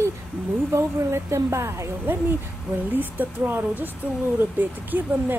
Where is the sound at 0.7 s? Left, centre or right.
Right.